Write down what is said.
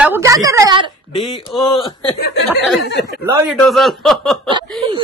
वो क्या कर रहा है यार? DO लो ये डोसा लो।